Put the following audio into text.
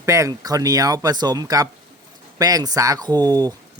แป้งข้าวเหนียวผสมกับแป้งสาคู